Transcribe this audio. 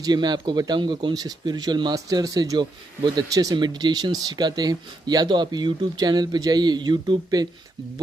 मैं आपको बताऊंगा कौन से स्पिरिचुअल मास्टर्स है जो बहुत अच्छे से मेडिटेशन सिखाते हैं। या तो आप यूट्यूब चैनल पे जाइए, यूट्यूब पे।